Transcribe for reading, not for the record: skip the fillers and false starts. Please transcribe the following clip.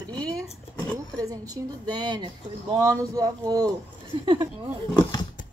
Abrir o presentinho do Daniel, que foi bônus do avô.